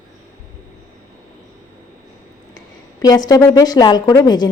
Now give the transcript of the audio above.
পেঁয়াজটা এবার বেশ লাল করে ভেজে।